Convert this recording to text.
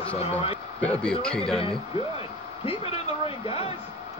Upside down. Better be okay down there. Good. Keep it in the ring, guys.